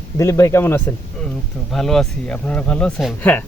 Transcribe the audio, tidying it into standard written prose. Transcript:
দিলীপ ভাই কেমন আছেন? তো ভালো আছি, আপনারা ভালো আছেন? হ্যাঁ।